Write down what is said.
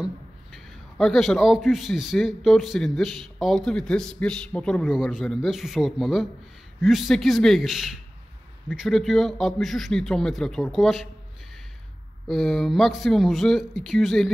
Arkadaşlar 600 cc, 4 silindir, 6 vites bir motor bloğu var üzerinde. Su soğutmalı. 108 beygir güç üretiyor. 63 Nm torku var. Maksimum hızı 250.